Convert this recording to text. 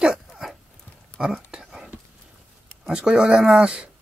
あら、あしこでございます。